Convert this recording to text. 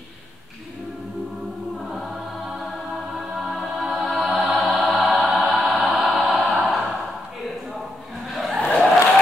Hey, that's all.